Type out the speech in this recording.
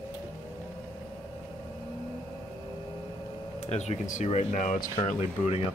As we can see right now, it's currently booting up.